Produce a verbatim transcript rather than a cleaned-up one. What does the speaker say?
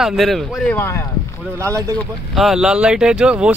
अंधेरे में। अरे वहाँ है यार, वो लाल लाइट के ऊपर। हाँ लाल लाइट है जो वो।